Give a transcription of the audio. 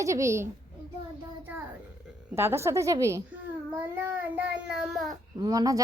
যাবি? দাদার সাথে যাবি? মনা।